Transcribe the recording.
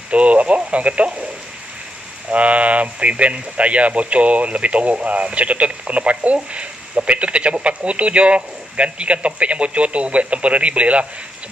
Untuk apa orang kata, prevent tayar bocor lebih teruk. Macam contoh kita kena paku, lepas tu kita cabut paku tu je, gantikan tompek yang bocor tu buat temporary boleh lah.